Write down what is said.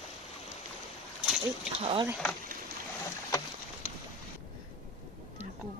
哎，好嘞。这是姑。